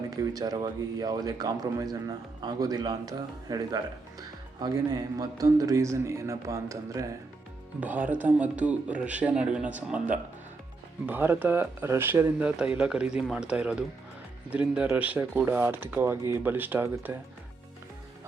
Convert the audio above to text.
ವಿಚಾರವಾಗಿ ಯಾವುದೇ ಕಾಂಪ್ರಮೈಸನ್ನು ಆಗೋದಿಲ್ಲ ಅಂತ ಹೇಳಿದ್ದಾರೆ. ಹಾಗೆಯೇ ಮತ್ತೊಂದು ರೀಸನ್ ಏನಪ್ಪ ಅಂತಂದರೆ, ಭಾರತ ಮತ್ತು ರಷ್ಯಾ ನಡುವಿನ ಸಂಬಂಧ. ಭಾರತ ರಷ್ಯಾದಿಂದ ತೈಲ ಖರೀದಿ ಮಾಡ್ತಾ ಇರೋದು. ಇದರಿಂದ ರಷ್ಯಾ ಕೂಡ ಆರ್ಥಿಕವಾಗಿ ಬಲಿಷ್ಠ ಆಗುತ್ತೆ.